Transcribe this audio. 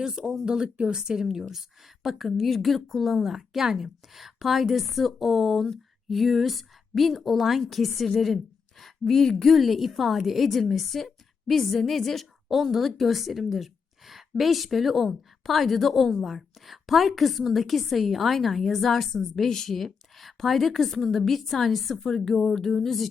Ondalık gösterim diyoruz. Bakın virgül kullanılarak, yani paydası 10, 100, 1000 olan kesirlerin virgülle ifade edilmesi bizde nedir? Ondalık gösterimdir. 5 bölü 10. Payda da 10 var. Pay kısmındaki sayıyı aynen yazarsınız 5'i. Payda kısmında bir tane 0 gördüğünüz